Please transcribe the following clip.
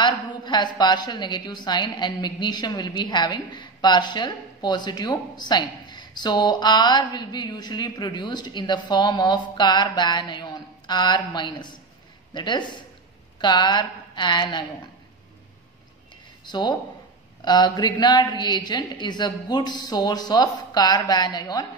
R group has partial negative sign and magnesium will be having partial positive sign. So R will be usually produced in the form of carbanion, R minus, that is carbanion. So Grignard reagent is a good source of carbanion.